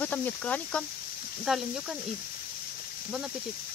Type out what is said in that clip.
В этом нет краника. Darling, you can eat. Bon appetit.